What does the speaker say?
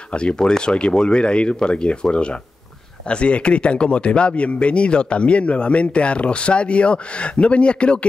Así que por eso hay que volver a ir para quienes fueron ya. Así es, Cristian, ¿cómo te va? Bienvenido también nuevamente a Rosario. No venías, creo que